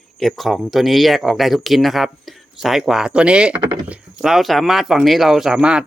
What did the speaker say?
เก็บของตัวนี้แยกออกได้ทุกชิ้นนะครับ ซ้ายขวาตัวนี้ เราสามารถฝั่งนี้เราสามารถ